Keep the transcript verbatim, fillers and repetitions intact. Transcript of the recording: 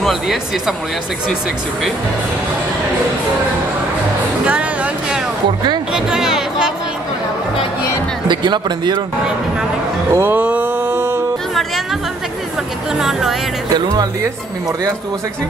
uno al diez, si esta mordida es sexy, es sexy, ¿ok? Yo le doy cero. ¿Por qué? Porque tú eres sexy con la boca llena. ¿De quién lo aprendieron? De mi mami. Oh. Tus mordidas no son sexys porque tú no lo eres. Del uno al diez, ¿mi mordida estuvo sexy?